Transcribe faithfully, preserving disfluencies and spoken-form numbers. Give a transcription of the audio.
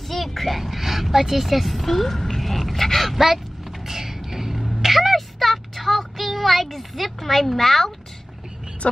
Secret. But it's a secret. But can I stop talking, like zip my mouth?